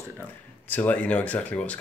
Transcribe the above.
To let you know exactly what's